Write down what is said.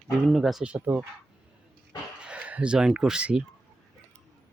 বিভিন্ন গাছের সাথেও জয়েন্ট করছি।